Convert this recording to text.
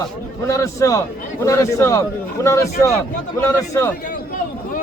1500, 1500, 1500, 1500।